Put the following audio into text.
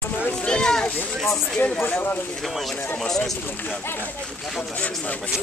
Quer mais informações sobre o Mundial, tá bom? Pode acessar, vai.